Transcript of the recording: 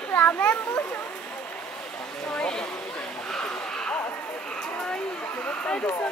ラメンボ。かわいい。かわいい。